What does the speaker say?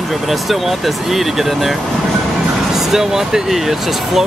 But I still want this E to get in there. Still want the E. It's just floating.